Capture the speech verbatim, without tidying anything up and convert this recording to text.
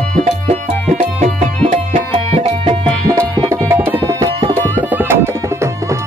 (no speech)